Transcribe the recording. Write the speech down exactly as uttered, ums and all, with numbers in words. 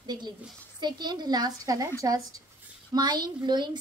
देख लीजिए, second last colour, just mind blowing।